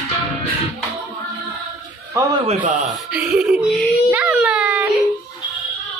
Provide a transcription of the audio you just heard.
Hoy, ba? Naman.